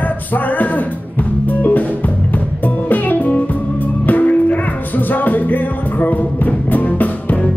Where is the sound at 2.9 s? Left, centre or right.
Left.